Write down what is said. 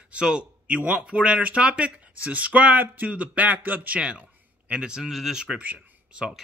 So, you want 49ers topic? Subscribe to the backup channel. And it's in the description. Salt.